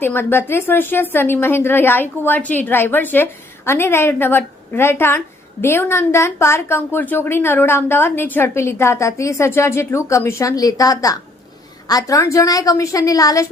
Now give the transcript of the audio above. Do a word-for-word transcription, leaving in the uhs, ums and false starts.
તેમજ બત્રીસ વર્ષીય સની મહેન્દ્ર યાયકુવાડ, જે ડ્રાઈવર છે અને રહેઠાણ દેવનંદન પાર્ક, અંકુર ચોકડી, નરોડા, અમદાવાદને ઝડપી લીધા હતા. ત્રીસ હજાર જેટલું કમિશન લેતા હતા. આ ત્રણ જણાએ કમિશનની લાલચ.